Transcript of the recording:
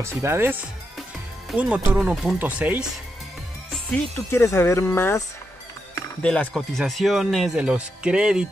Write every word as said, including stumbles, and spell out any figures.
Velocidades, un motor uno punto seis. Si tú quieres saber más de las cotizaciones, de los créditos,